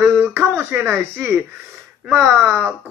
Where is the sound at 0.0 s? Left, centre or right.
Right.